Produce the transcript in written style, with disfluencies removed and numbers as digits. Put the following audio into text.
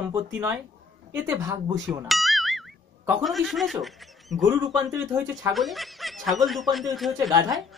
সম্পত্তি নয়, এতে ভাগ বসিও না। কখনো কি শুনেছো গরু রূপান্তরিত হয়েছে ছাগলে, ছাগল রূপান্তরিত হয়েছে গাধায়?